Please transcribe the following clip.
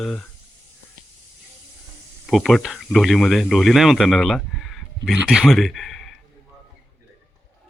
पोपट ढोलीमध्ये, ढोली नाही म्हणता येणार याला, भिंतीमध्ये.